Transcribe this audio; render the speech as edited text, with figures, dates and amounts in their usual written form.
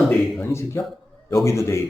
대입하니, 이 새끼야? 여기도 대입.